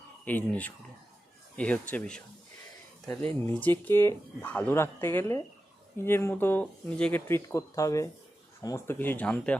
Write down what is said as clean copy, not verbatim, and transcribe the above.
এই জিনিসগুলো, এই হচ্ছে বিষয়। তাহলে নিজেকে ভালো রাখতে গেলে নিজের মতো নিজেকে ট্রিট করতে হবে, সমস্ত কিছু জানতে।